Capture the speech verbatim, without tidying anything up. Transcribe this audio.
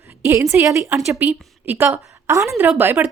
ఏం చేయాలి అని చెప్పి ఇక ఆనందరావు భయపడుతూ.